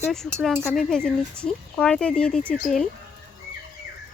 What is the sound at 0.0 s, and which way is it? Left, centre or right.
Speech, centre.